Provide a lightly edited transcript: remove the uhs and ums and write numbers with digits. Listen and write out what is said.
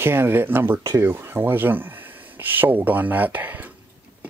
Candidate number 2. I wasn't sold on that.